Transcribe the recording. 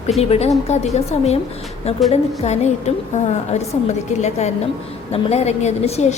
പിന്നെ ഇവിടെ നമുക്ക് അധികം സമയം നമുക്കിവിടെ നിൽക്കാനായിട്ടും അവർ സമ്മതിക്കില്ല. കാരണം നമ്മൾ ഇറങ്ങിയതിന് ശേഷം.